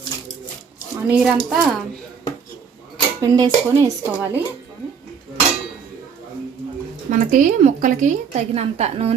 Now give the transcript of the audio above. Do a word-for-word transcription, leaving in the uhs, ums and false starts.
ఆ నీరంతా పిండేసుకొని వేసుకోవాలి. మనకి ముక్కలకి తగినంత నూనె.